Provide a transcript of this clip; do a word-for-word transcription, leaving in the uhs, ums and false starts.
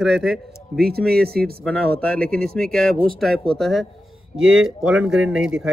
रहे थे बीच में ये सीड्स बना होता है, लेकिन इसमें क्या है, बुश टाइप होता है, ये पॉलन ग्रेन नहीं दिखाई।